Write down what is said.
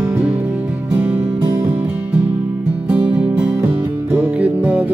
Look at Mother.